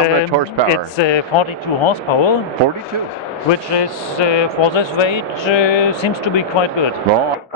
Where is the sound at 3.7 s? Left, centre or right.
Left.